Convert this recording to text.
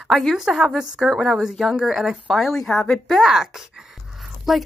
I used to have this skirt when I was younger and I finally have it back. Like,